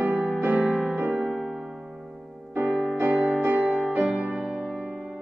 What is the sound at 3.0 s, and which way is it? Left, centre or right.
Music, right.